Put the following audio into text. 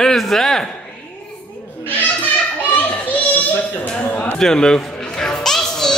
What is that? What you doing, Lou?